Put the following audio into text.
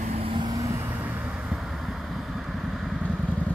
(no speech)